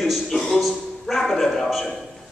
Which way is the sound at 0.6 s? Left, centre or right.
Centre.